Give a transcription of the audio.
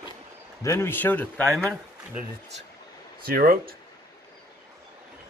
Then we show the timer that it's zeroed.